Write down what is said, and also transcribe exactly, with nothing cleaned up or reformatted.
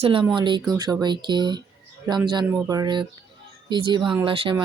আসসালামু আলাইকুম সবাইকে, রমজান মোবারক। এই যে বাংলা সেমাই।